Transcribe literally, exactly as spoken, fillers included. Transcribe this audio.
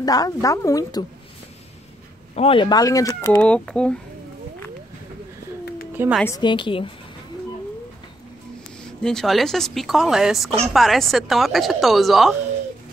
Dá, dá muito. Olha, balinha de coco. O que mais tem aqui? Gente, olha esses picolés, como parece ser tão apetitoso, ó.